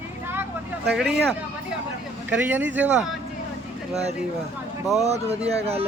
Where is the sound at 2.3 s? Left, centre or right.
Centre.